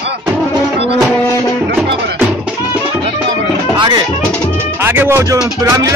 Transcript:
आगे आगे वो जो रामलीला।